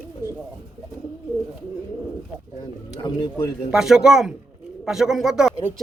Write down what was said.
আপনি করে দেন। 500 কম, 500 কম কত?